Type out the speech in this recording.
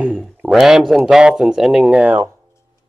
Rams and Dolphins ending now.